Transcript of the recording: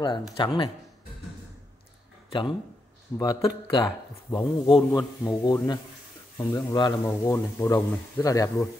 Là trắng này, trắng và tất cả bóng gold luôn, màu gold nhá. Màu miệng loa là màu gold này, màu đồng này, rất là đẹp luôn.